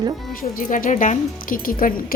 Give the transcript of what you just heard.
আমার সবজি কাটা ডান, কী কী।